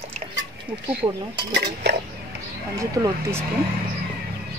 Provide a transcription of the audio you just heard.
உப்பு போடணும். மஞ்சத்தூள் 1 டீஸ்பூன்.